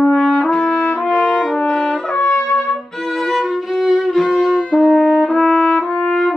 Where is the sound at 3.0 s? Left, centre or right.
Centre.